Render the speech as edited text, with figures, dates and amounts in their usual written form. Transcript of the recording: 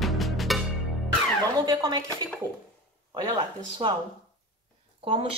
Vamos ver como é que ficou. Olha lá, pessoal. Como